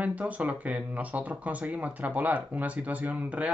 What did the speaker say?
Son los que nosotros conseguimos extrapolar una situación real.